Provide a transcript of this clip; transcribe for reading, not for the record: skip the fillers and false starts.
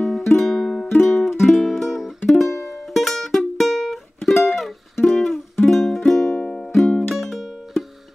(no speech)